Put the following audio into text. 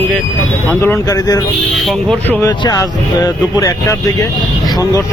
আন্দোলনকারীদের সংঘর্ষ হয়েছে। আজ দুপুর 1টার দিকে সংঘর্ষ।